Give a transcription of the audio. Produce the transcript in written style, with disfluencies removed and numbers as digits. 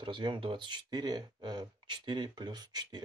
Разъем 24, 4 плюс 4.